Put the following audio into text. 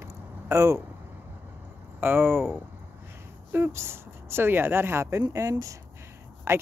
Oh. Oh. Oops. So yeah, that happened, and I